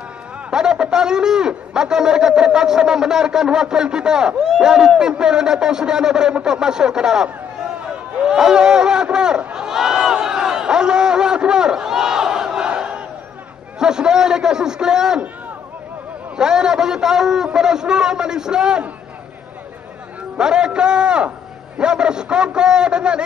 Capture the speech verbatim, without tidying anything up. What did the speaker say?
Pada petang ini, maka mereka terpaksa membenarkan wakil kita yang dipimpin oleh Dato' Seri Anwar Ibrahim untuk masuk ke dalam. Allahu Akbar. Allahu Akbar. Saudara dikasihi sekalian, saya nak bagi tahu kepada seluruh umat Islam, mereka yang bersekongkol dengan